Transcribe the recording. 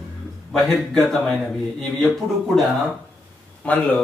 బహిర్గతమైనవి. ఇవి ఎప్పుడు కూడా మనలో.